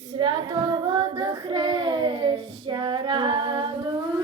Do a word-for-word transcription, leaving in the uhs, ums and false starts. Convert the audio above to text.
Свято Водохреща, радуйся.